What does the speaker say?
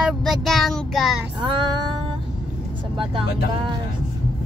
Batangas. Ah, sa Batangas. Batangas.